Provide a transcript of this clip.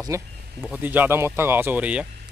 बहुत ही ज़्यादा मोटा घास हो रही है।